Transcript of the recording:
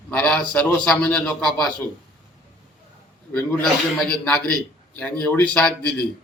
मला सर्वसामान्य लोकांपासून वेंगुर्ल्यातले माझे नागरिक यांनी एवढी साथ दिली.